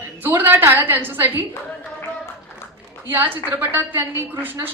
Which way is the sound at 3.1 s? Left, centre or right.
Right.